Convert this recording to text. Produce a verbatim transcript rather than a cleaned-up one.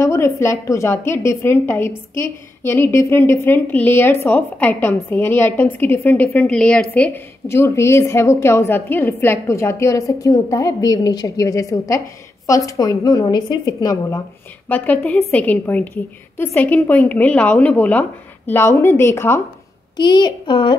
वो रिफ्लेक्ट हो जाती है डिफरेंट टाइप्स के, यानी different different layers of atom से, यानी एटम्स की different different layer से जो रेज है वो क्या हो जाती है, रिफ्लेक्ट हो जाती है। और ऐसा क्यों होता है, वेव नेचर की वजह से होता है। फर्स्ट पॉइंट में उन्होंने सिर्फ इतना बोला। बात करते हैं सेकंड पॉइंट की। तो सेकंड पॉइंट में लाउ ने बोला, लाउ ने देखा कि।